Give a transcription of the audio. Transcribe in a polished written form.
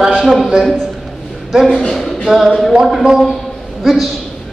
Rational length. Then you want to know which